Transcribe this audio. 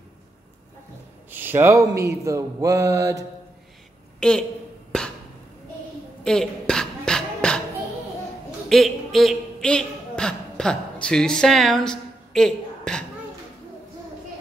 Show me the word ip. Ip, p, p. I, I, P, P. Two sounds. Ip.